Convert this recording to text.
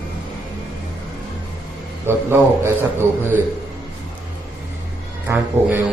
ลดโรคและศัตรูพืช การปลูกในโรง